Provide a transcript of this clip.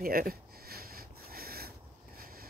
Jou.